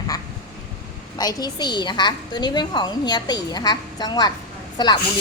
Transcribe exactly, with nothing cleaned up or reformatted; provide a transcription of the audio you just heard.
นะคะ ใบที่สี่นะคะ ตัวนี้เป็นของเฮียตีนะคะ จังหวัดสระบุรี